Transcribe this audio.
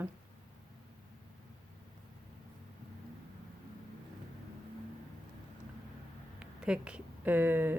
Tek.